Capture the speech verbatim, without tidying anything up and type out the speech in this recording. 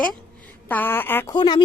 তা এখন আমি।